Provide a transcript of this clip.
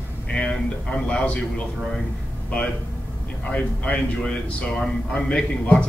And I'm lousy at wheel throwing, but I enjoy it, so I'm making lots